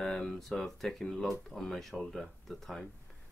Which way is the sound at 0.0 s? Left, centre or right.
Centre.